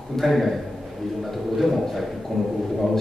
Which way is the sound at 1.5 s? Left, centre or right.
Centre.